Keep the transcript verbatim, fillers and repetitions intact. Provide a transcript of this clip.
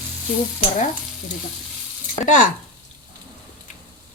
சூப்பராக இருக்கும். கரெக்டா?